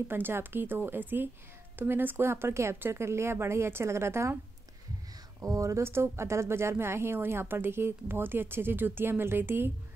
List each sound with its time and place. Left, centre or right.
0.1 s speech: right
5.4 s speech: right
5.9 s speech: right